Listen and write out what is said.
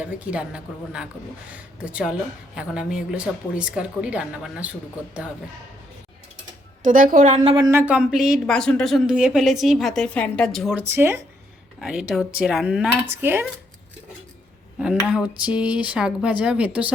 যাবে কি রান্না করব না করব। তো চলো এখন আমি এগুলো সব পরিষ্কার করি, রান্না বান্না শুরু করতে হবে। তো দেখো রান্না বান্না কমপ্লিট, বাসন টাসন ধুয়ে ফেলেছি, ভাতের ফ্যানটা ঝরছে। আর এটা হচ্ছে রান্না আজকের। রান্না হচ্ছে শাক ভাজা, ভেতর।